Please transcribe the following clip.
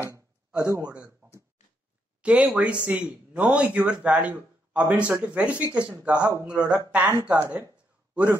அது உங்களோட விருப்பம். KYC know your value அப்படின்னு சொல்லிட்டு வெரிஃபிகேஷனுக்காக உங்களோட பேன் கார்டு, ஒரு